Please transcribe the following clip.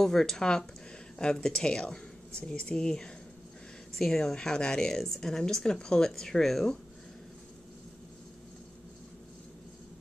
Over top of the tail. So you see how that is. And I'm just going to pull it through.